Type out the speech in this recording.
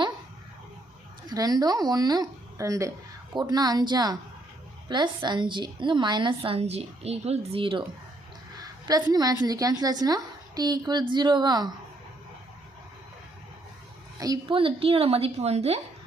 ரெண்டும் ஒன்று ரெண்டு கூட்டினா அஞ்சா? ப்ளஸ் அஞ்சு, இங்கே மைனஸ் அஞ்சு equal zero. Plus அஞ்சு மைனஸ் அஞ்சு கேன்சல் ஆச்சுன்னா டி ஈக்குவல் ஜீரோவா? இப்போது இந்த டீனோட மதிப்பு வந்து.